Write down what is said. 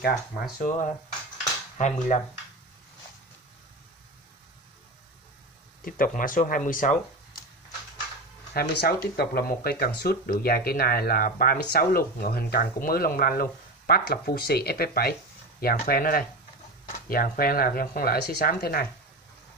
Mã số 25. Tiếp tục mã số 26. 26 tiếp tục là một cây cần sút, độ dài cây này là 36 luôn, ngoại hình cần cũng mới long lanh luôn. Bắt là Fuji FF7, dàn khoen ở đây. Dàn khoen là con lỡ xí xám thế này.